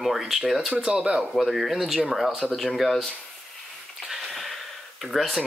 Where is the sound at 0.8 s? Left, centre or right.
Centre.